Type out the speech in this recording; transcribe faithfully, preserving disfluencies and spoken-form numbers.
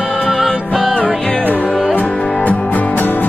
For you.